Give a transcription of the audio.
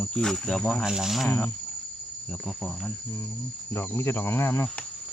มื่อกี้เกือบบ่หันหลังมาเนาะ เกือบบ่พ้อมัน ดอกมีแต่ดอกงามๆ เนาะ